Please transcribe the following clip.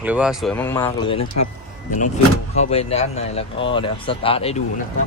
หรือว่าสวยมากๆเลยนะครับ เดี๋ยวน้องฟิวเข้าไปด้านในแล้วก็เดี๋ยวสตาร์ทให้ดูนะครับ